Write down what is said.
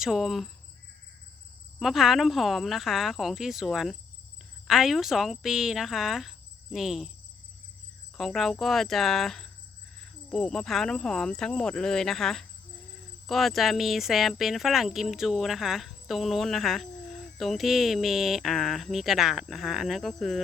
ชม มะพร้าวน้ำหอมนะคะของที่สวน อายุ2 ปีนะคะ นี่ ของเราก็จะ ปลูกมะพร้าวน้ำหอมทั้งหมดเลยนะคะ ก็จะมีแซมเป็นฝรั่งกิมจูนะคะ ตรงนู้นนะคะ ตรงที่มีกระดาษนะคะ อันนั้นก็คือ